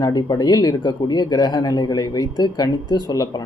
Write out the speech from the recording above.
அடிப்படையில் இருக்கக்கூடிய கிரக நிலைகளை வைத்து கணித்து சொல்ல பலன்.